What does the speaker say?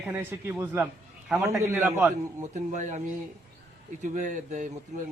এখানে এসে কি বুঝলাম, খামারটা কি নিরাপদ? মতিন ভাই, আমি ইউটিউবে মতিন ভাই।